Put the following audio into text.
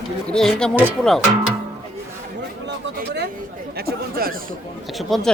এটা এখানকার মোরগ পোলাও। 150। 150।